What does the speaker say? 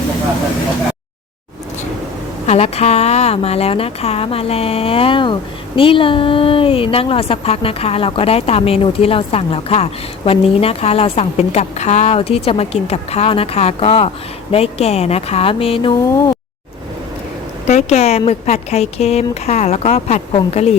เอาละค่ะมาแล้วนะคะมาแล้ว นี่เลยนั่งรอสักพักนะคะ เราก็ได้ตามเมนูที่เราสั่งแล้วค่ะ วันนี้นะคะเราสั่งเป็นกับข้าวที่จะมากินกับข้าวนะคะ ก็ได้แก่นะคะเมนู ได้แก่หมึกผัดไข่เค็มค่ะ แล้วก็ผัดผงกะหรี่